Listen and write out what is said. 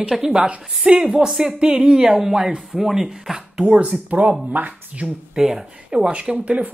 Aqui embaixo se você teria um iPhone 14 Pro Max de 1 tera. Eu acho que é um telefone